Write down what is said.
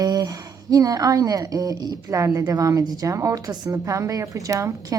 Yine aynı iplerle devam edeceğim. Ortasını pembe yapacağım.